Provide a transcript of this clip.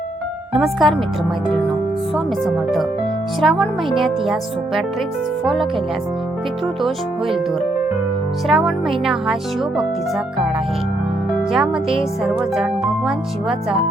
नमस्कार मित्रमैत्रिणींनो, स्वामी समर्थ. श्रावण महिन्यात या सोप्या ट्रिक्स फॉलो केल्यास पितृदोष होईल दूर. श्रावण महिना हा शिवभक्तीचा काळ आहे, ज्यामध्ये सर्वजण भगवान शिवाचा.